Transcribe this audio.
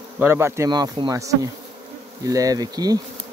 Bora bater mais uma fumacinha de leve aqui.